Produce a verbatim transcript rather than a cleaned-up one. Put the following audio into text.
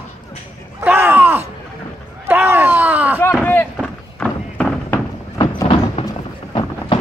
Ah! Ah! Drop it!